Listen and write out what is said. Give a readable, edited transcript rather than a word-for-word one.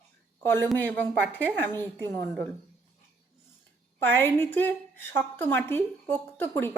কলমে এবং পাঠে আমি ইতি মণ্ডল। পায়ের নিচে শক্ত মাটি পোক্ত।